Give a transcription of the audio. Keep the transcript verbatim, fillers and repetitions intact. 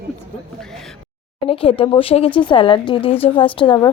এখানে খেতে বসে গেছি, স্যালাড দিয়ে দিয়েছে ফার্স্টে, তারপর।